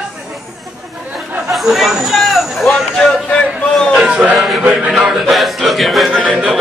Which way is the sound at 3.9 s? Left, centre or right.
Centre.